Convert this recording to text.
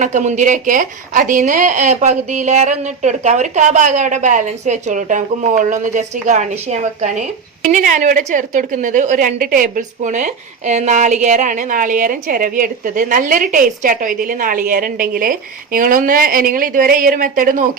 ഉണക്കമുന്തിരിയൊക്കെ അതിൽ നിന്ന് പകുതിയിലേറെ ഒന്ന് ഇട്ട് കൊടുക്കാം. ഒരു കാ ഭാഗം അവിടെ ബാലൻസ് വെച്ചോളൂ കേട്ടോ. നമുക്ക് മുകളിലൊന്ന് ജസ്റ്റ് ഗാർണിഷ് ചെയ്യാൻ വെക്കാൻ. പിന്നെ ഞാനിവിടെ ചേർത്ത് കൊടുക്കുന്നത് ഒരു 2 ടേബിൾ സ്പൂണ് നാളികേരാണ്. നാളികേരം ചിരവി എടുത്തത്. നല്ലൊരു ടേസ്റ്റ് ആട്ടോ ഇതിൽ നാളികേരം ഉണ്ടെങ്കിൽ. നിങ്ങൾ ഇതുവരെ ഈ ഒരു മെത്തേഡ് നോക്കി.